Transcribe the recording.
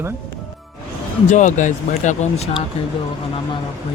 જો ગાઈસ, બટાકાનું શાક હે જો, અને અમારા ભાઈ.